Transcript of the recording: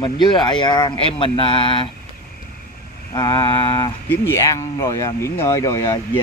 Mình với lại em mình kiếm gì ăn rồi nghỉ ngơi rồi về.